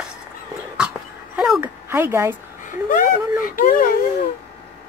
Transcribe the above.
Hello, hi guys. Hello, hello, hello.